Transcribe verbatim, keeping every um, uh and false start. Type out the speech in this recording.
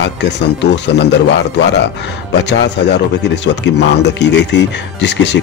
के संतोष नंदरवार द्वारा पचास हजार रुपए की रिश्वत की मांग की गई थी, जिसकी।